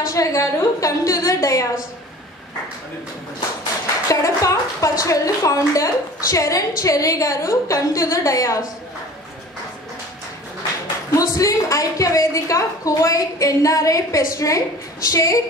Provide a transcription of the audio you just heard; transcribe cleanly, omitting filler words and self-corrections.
Pasha garu, come to the dais. Kadapa Pachallu founder Charan Cherry garu, come to the dais. Muslim Aikya Vedika Kuwait NRI president Sheikh.